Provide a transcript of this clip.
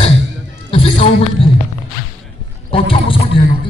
Ɛfiri sɛ wɔwɔ yi deɛ, ɔtɔ mo so deɛ no.